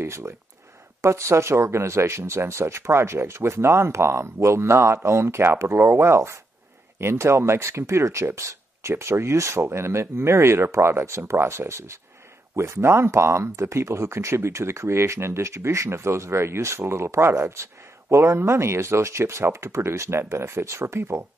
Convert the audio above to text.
Easily. But such organizations and such projects with non-POM will not own capital or wealth. Intel makes computer chips. Chips are useful in a myriad of products and processes. With non-POM, the people who contribute to the creation and distribution of those very useful little products will earn money as those chips help to produce net benefits for people.